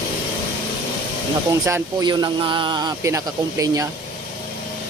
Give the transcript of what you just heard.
Na kung saan po yun ang pinaka-complain niya.